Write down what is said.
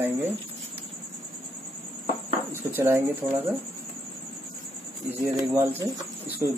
इसको चलाएंगे थोड़ा सा इसी रेगमाल से, इसको।